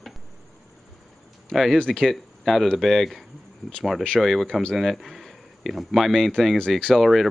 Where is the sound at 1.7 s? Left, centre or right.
Centre.